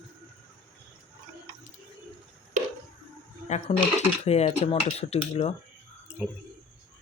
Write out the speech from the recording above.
এখনও ঠিক হয়ে আছে মটরশুঁটিগুলো।